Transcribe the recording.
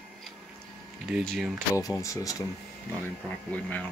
Digium telephone system, not improperly mounted.